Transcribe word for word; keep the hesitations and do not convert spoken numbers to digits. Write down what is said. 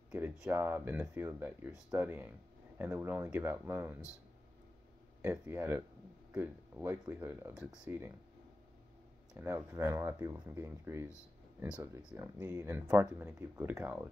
get a job in the field that you're studying, and they would only give out loans if you had a good likelihood of succeeding. And that would prevent a lot of people from getting degrees in subjects they don't need, and far too many people go to college.